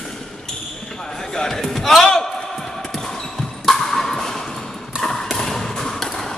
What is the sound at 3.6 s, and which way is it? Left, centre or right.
Music, centre.